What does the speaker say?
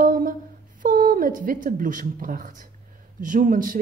Bomen vol met witte bloesempracht. Zoemen.